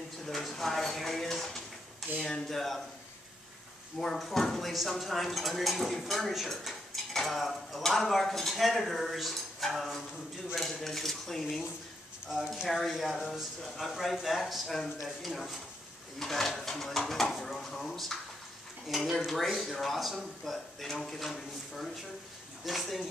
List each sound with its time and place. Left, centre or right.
0.3 s a sound: centre
2.1 s speech: centre
4.0 s speech: centre